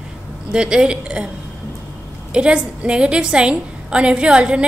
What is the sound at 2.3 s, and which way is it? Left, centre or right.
A woman's voice, centre.